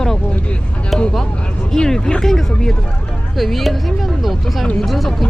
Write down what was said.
라고. 뭐가? 이렇게 생겼어 위에도. 그 위에도 생겼는데 어떤 사람이 우둔석 그냥.